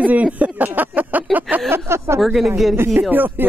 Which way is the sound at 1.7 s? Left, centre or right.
Right.